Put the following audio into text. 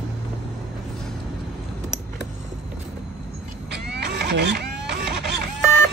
Okay.